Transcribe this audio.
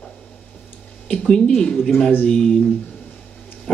E quindi rimasi.